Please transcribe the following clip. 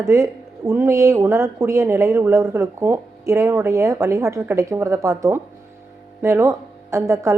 அது உண்மையை உணரக்கூடிய நிலையில் உள்ளவர்களுக்கும் இறைவனுடைய வழிகாட்டல் கிடைக்குங்கிறத பார்த்தோம். மேலும் அந்த.